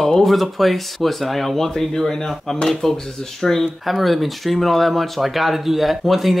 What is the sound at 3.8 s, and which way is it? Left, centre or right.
Speech, centre.